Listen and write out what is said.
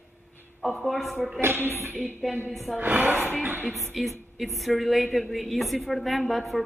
Of course, for techies it can be self-hosted, it's relatively easy for them, but for